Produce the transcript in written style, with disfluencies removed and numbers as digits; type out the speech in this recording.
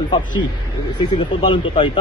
De fapt și secție de fotbal în totalitate.